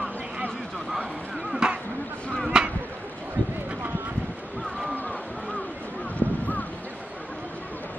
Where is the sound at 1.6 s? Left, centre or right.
Centre.